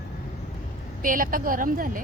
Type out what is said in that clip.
तेल आता गरम झाले.